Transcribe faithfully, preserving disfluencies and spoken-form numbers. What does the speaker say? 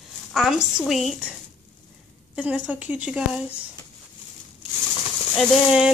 I'm sweet. Isn't that so cute, you guys? And then